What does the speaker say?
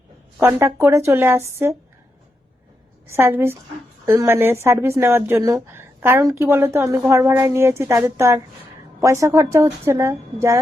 Contact করে চলে আসছে সার্ভিস, মানে সার্ভিস নেওয়ার জন্য। কারণ কি বলতো, আমি ঘর ভাড়ায় নিয়েছি, তাদের তো আর পয়সা খরচা হচ্ছে না। যারা।